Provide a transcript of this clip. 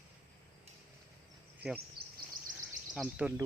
เสียบตามต้น